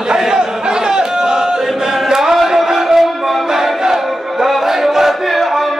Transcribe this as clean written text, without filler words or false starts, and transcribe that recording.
كان بالأمة دار الوديعة.